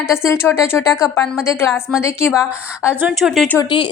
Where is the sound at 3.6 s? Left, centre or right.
Left.